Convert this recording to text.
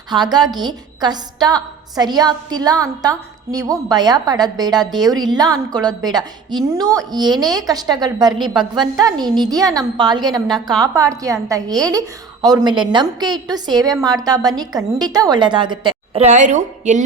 ಹಾಗಾಗಿ ಕಷ್ಟ ಸರಿಯಾಗ್ತಿಲ್ಲ ಅಂತ ನೀವು ಭಯ ಪಡೋದು ಬೇಡ, ದೇವರಿಲ್ಲ ಅಂದ್ಕೊಳ್ಳೋದು ಬೇಡ. ಇನ್ನೂ ಏನೇ ಕಷ್ಟಗಳು ಬರಲಿ, ಭಗವಂತ ನೀನಿದೆಯಾ ನಮ್ಮ ಪಾಲ್ಗೆ, ನಮ್ಮನ್ನ ಕಾಪಾಡ್ತೀಯ ಅಂತ ಹೇಳಿ ಅವ್ರ ಮೇಲೆ ನಂಬಿಕೆ ಇಟ್ಟು ಸೇವೆ ಮಾಡ್ತಾ ಬನ್ನಿ, ಖಂಡಿತ ಒಳ್ಳೆಯದಾಗುತ್ತೆ. ರಾಯರು.